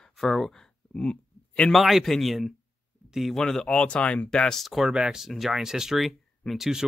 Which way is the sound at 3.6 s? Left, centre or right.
Left.